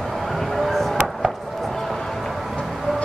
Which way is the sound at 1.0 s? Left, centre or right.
Centre.